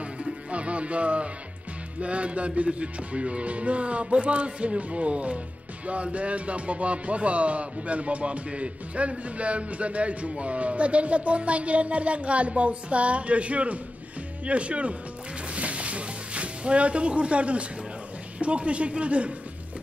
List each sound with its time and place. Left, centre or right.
0.0 s music: right
2.0 s speech: right
15.5 s music: right
18.4 s speech: right